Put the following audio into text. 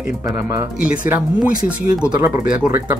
en Panamá y les será muy sencillo encontrar la propiedad correcta.